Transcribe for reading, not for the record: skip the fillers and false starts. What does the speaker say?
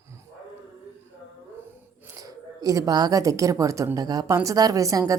ఇది బాగా దగ్గర పడుతుండగా పంచదార వేసాం కదా.